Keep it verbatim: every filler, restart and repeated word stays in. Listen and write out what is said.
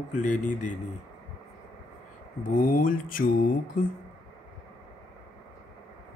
लेनी देनी, भूल चूक।